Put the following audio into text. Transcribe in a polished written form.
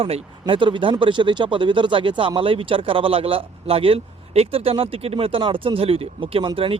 नाही, नाहीतर विधान परिषदेच्या पदवीधर जागेचा आम्हालाही विचार करावा लागेल. एकतर त्यांना तिकीट मिळताना अडचण झाली होती. मुख्यमंत्र्यांनी.